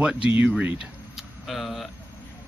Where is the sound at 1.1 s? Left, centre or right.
Centre.